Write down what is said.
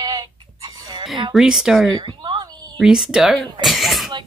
Restart. Restart.